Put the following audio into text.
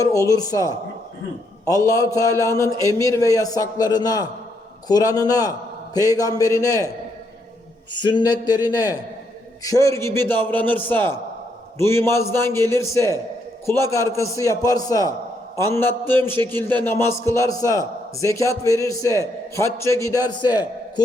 Olursa, Allahu Teala'nın emir ve yasaklarına, Kur'an'ına, peygamberine, sünnetlerine kör gibi davranırsa, duymazdan gelirse, kulak arkası yaparsa, anlattığım şekilde namaz kılarsa, zekat verirse, hacca giderse,